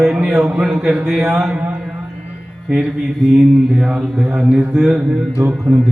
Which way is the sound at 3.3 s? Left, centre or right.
Centre.